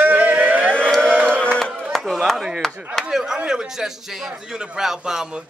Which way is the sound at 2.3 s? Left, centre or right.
Centre.